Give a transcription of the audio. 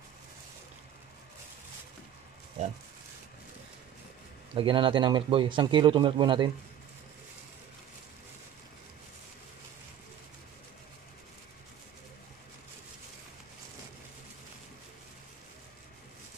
Yan. Lagyan na natin ng milk boy. 1 kilo to milk boy natin.